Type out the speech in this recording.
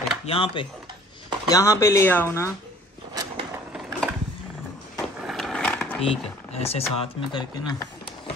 यहाँ पे, यहाँ पे ले आओ ना। ठीक है, ऐसे साथ में करके ना।